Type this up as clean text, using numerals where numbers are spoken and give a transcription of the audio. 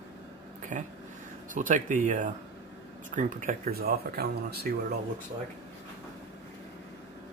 Okay, so we'll take the screen protectors off. I kind of want to see what it all looks like.